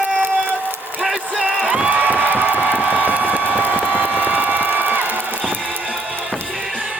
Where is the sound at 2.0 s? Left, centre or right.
Right.